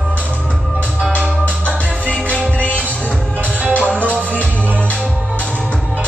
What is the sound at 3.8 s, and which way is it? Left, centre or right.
Music, right.